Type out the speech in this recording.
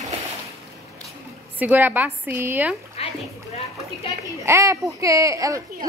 Segura a bacia. Ah, tem que segurar? Fica aqui. É, porque ela...